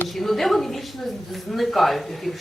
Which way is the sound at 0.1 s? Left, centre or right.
Centre.